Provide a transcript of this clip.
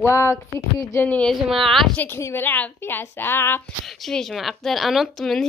Wow، كثير كثير تجنن يا جماعة، شكلي بلعب فيها ساعة. شوفوا يا جماعة، أقدر أنط من.